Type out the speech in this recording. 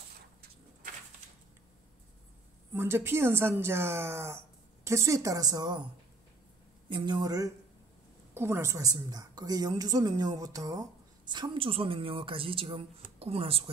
먼저 피연산자 개수에 따라서 명령어를 구분할 수가 있습니다. 그게 0주소 명령어부터 3주소 명령어까지 지금 구분할 수가